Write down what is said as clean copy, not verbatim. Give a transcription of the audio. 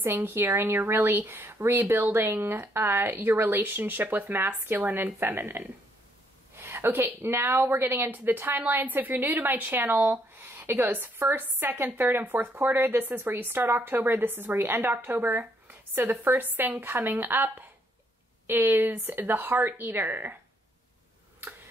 Here, and you're really rebuilding your relationship with masculine and feminine. Okay, now we're getting into the timeline. So if you're new to my channel, it goes first, second, third, and fourth quarter. This is where you start October. This is where you end October. So the first thing coming up is the Heart Eater.